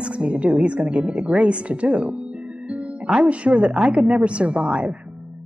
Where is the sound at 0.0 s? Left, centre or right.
Right.